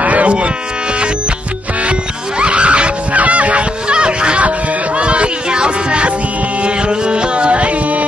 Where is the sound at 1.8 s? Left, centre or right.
Right.